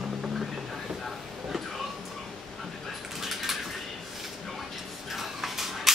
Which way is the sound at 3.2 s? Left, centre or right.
Centre.